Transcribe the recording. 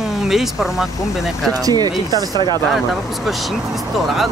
Um mês pra arrumar a Kombi, né, cara? O que que tinha? O que que tava estragado lá, mano? Cara, tava com os coxinhos tudo estourado.